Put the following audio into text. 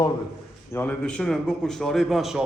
Yani düşünün bu kuşları ben.